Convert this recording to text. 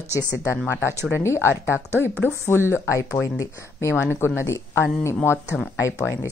వచ్చేసిద్ది అనమాట. చూడండి, అరిటాకుతో ఇప్పుడు ఫుల్ అయిపోయింది. మేము అనుకున్నది అన్ని మొత్తం అయిపోయింది.